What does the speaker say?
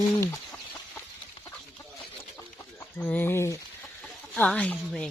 นี่ อ้ายแม่